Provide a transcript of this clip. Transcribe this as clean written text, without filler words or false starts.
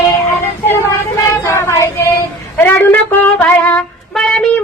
आरक्षण वाचलाच पाहिजे. रडू नको बाळा, बाळा मी.